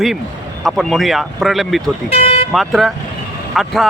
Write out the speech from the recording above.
मोहीम आपण म्हणूया प्रलंबित होती. मात्र 18.